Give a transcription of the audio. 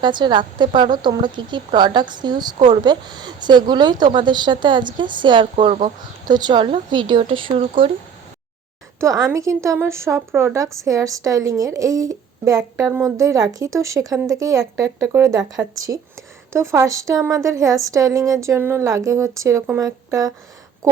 কাছে রাখতে পারো, তোমরা কী কী প্রোডাক্টস ইউজ করবে সেগুলোই তোমাদের সাথে আজকে শেয়ার করব। তো চলো ভিডিওটা শুরু করি। তো আমি কিন্তু আমার সব প্রোডাক্টস হেয়ার স্টাইলিংয়ের এই ব্যাগটার মধ্যেই রাখি, তো সেখান থেকেই একটা একটা করে দেখাচ্ছি। তো ফার্স্টে আমাদের হেয়ার স্টাইলিংয়ের জন্য লাগে হচ্ছে এরকম একটা।